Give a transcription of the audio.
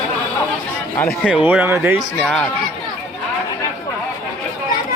আরে ওর আমি দেইস না আর।